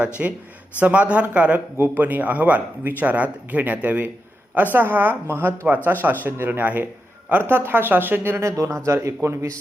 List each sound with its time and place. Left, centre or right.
0.0 s speech: centre; by 9.5 s right